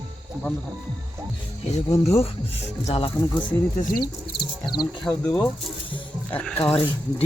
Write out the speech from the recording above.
বন্ধ কর। এই যে বন্ধু, জাল এখন গুছিয়ে নিতেছি, এখন খেয়াল দেবো একেবারে।